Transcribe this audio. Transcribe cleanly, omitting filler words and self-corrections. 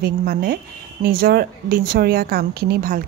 মানে নিজৰ দিনচৰ্যা কামখিনি ভাল।